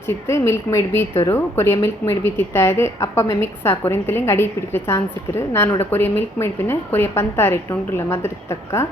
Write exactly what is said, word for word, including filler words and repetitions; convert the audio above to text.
ಚಿತ್ತು milk made ಬೀತರು ಕೊರಿಯ milk made ಬೀತಿತ್ತಾಯದು ಅಪ್ಪಮ್ಮೆ mix ಹಾಕೋರು ಇಂತಲಿಂಗ್ ಅಡಿ ಪಿಡಿக்கிற chance ಇಕ್ಕರು. ನಾನು ಕೊರಿಯ ಮಿಲ್ಕ್ ಮೇಡ್ ಪಿನ್ನೆ ಕೊರಿಯ ಪಂತಾರ ಇಟ್ಟು ಉಂಟುಲ್ಲ ಮದ್ರ ತಕ್ಕ.